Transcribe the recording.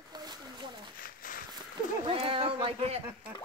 Around like that.